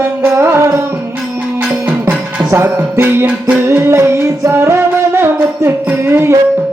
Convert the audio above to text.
அலங்காரம். சக்தியின் பிள்ளை சரவணமுத்துக்கு.